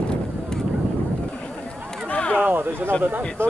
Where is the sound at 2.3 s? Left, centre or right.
Right.